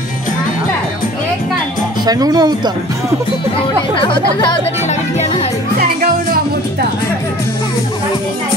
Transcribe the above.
ඒක කන්න. සැඟවුණු අමුත්තා. ඕනේ සහෝදර සහෝදරියෝ ළඟට කියන්න හරි. සැඟවුණු අමුත්තා.